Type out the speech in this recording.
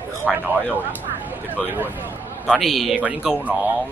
Khỏi nói rồi, tuyệt vời luôn. Toán thì có những câu nó.